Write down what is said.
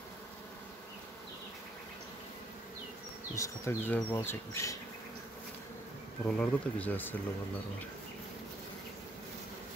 Üst kata güzel bal çekmiş. Buralarda da güzel sırlı ballar var.